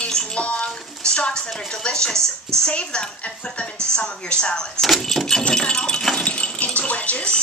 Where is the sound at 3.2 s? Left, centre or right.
Left.